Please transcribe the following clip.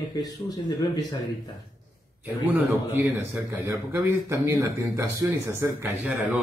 Jesús, y después empieza a gritar. Y algunos lo quieren hacer callar, porque a veces también la tentación es hacer callar al otro.